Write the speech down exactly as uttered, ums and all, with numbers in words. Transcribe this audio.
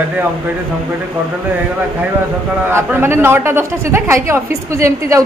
ଅମକେଟେ ସମକେଟେ କରିଦେଲେ ହେଇଗଲା ଖାଇବା ସକାଳ। ଆପଣ ମାନେ ନଅଟା ଦଶଟା ସୁଦ୍ଧା ଖାଇକି ଅଫିସକୁ ଯେମିତି ଯାଉ।